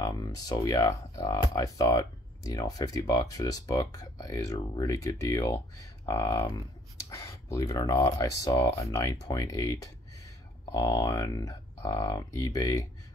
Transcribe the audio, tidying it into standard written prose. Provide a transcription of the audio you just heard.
So yeah, I thought, you know, 50 bucks for this book is a really good deal. Believe it or not, I saw a 9.8 on eBay.